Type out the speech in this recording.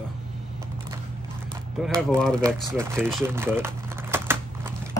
Don't have a lot of expectation, but.